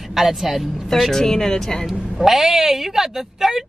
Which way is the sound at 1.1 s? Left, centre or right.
Centre.